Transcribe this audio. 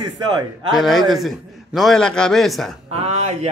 Soy. Ah, no, Peladito, sí. No, en la cabeza. Ah, ya.